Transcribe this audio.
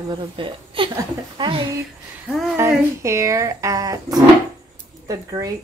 A little bit. Hi. Hi. I'm here at the Great